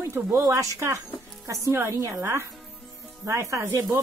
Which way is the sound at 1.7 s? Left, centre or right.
Right.